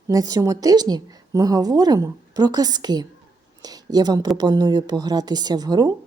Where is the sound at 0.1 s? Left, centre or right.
Centre.